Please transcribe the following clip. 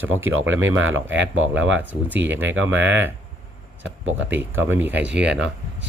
ฉพาะกิจออกไปแล้วไม่มาหรอกแอดบอกแล้วว่า 04 ยังไงก็มา ปกติก็ไม่มีใครเชื่อเนาะ